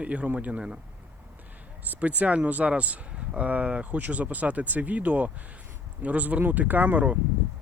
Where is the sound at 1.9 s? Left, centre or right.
Right.